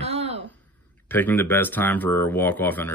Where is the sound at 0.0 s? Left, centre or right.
Right.